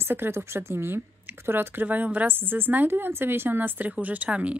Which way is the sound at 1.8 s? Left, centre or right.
Right.